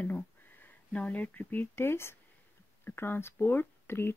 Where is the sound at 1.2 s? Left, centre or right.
Left.